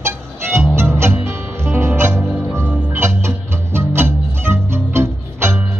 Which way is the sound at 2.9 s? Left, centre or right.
Right.